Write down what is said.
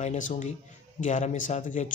Minus होंगे, 11 में 7 गए।